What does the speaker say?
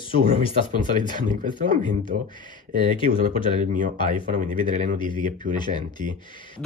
Nessuno mi sta sponsorizzando in questo momento, che uso per appoggiare il mio iPhone, quindi vedere le notifiche più recenti.